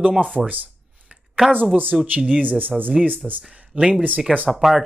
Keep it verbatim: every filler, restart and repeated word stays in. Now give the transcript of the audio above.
Dou uma força. Caso você utilize essas listas, lembre-se que essa parte